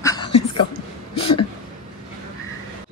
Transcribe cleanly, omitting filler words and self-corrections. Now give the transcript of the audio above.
He's gone.